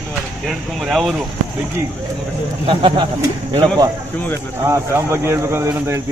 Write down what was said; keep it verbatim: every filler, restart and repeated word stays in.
ಕಿರಣ್ ಕುಮಾರ್. ಯಾವೂರು? ಬೆಗ್ಗಿ. ಹೇಳಪ್ಪ. ಶಿವಮೊಗ್ಗ. ಹಾ, ಸ್ಯಾಮ್ ಬಗ್ಗೆ ಹೇಳ್ಬೇಕಂದ್ರೆ ಏನಂತ ಹೇಳ್ತೀಯ?